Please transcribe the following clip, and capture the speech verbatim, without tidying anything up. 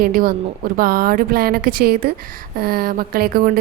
വന്നു. ഒരുപാട് പ്ലാനൊക്കെ ചെയ്ത് മക്കളെയൊക്കെ കൊണ്ട്.